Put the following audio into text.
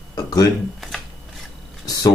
A good